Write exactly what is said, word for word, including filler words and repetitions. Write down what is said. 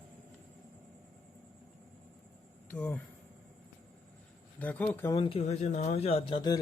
তো দেখো কেমন কি হয়েছে না হয়েছে। আর যাদের।